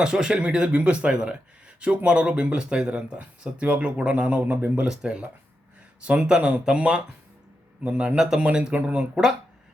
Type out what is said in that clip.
Social ಮೀಡಿಯಾದಲ್ಲಿ ಬಿಂಬಿಸ್ತಾ ಇದ್ದಾರೆ, ಶಿವಕುಮಾರ್ ಅವರು ಬೆಂಬಲಿಸ್ತಾ ಇದ್ದಾರೆ ಅಂತ. ಸತ್ಯವಾಗ್ಲೂ ಕೂಡ ನಾನು ಅವ್ರನ್ನ ಬೆಂಬಲಿಸ್ತಾ ಇಲ್ಲ. ಸ್ವಂತ ನನ್ನ ತಮ್ಮ, ನನ್ನ ಅಣ್ಣ ತಮ್ಮ ನಿಂತ್ಕೊಂಡ್ರು ನಾನು ಕೂಡ.